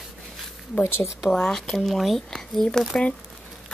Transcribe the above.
which is black and white zebra print.